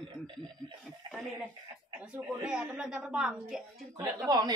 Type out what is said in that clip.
ອັນນີ້ເລີຍ ສູ່ຄົນແລກຳລັງຈະປະບອງເຈະ ລະບອງນີ້.